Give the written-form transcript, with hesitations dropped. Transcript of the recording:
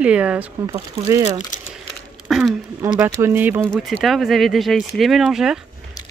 Ce qu'on peut retrouver en bâtonnet, bambou, etc. Vous avez déjà ici les mélangeurs.